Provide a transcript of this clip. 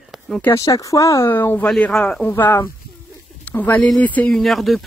Donc à chaque fois, on va les laisser une heure de plus.